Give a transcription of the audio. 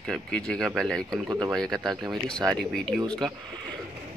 Subscribe कीजिएगा, bell icon को दबाइएगा ताकि मेरी सारी वीडियोस का।